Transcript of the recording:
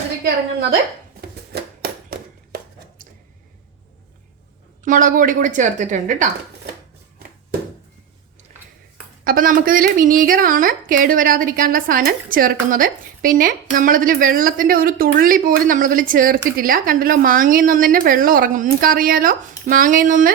ഇതിലേക്ക് ഇറങ്ങുന്നത് മുളക് പൊടി കൂടി ചേർത്തിട്ടുണ്ട് കേട്ടോ. അപ്പം നമുക്കിതിൽ വിനീഗറാണ് കേടുവരാതിരിക്കാനുള്ള സാധനം ചേർക്കുന്നത്. പിന്നെ നമ്മളിതിൽ വെള്ളത്തിന്റെ ഒരു തുള്ളി പോലും നമ്മളിതിൽ ചേർത്തിട്ടില്ല. കണ്ടല്ലോ, മാങ്ങയിൽ നിന്ന് തന്നെ വെള്ളം ഇറങ്ങും. നിങ്ങൾക്കറിയാലോ, മാങ്ങയിൽ നിന്ന്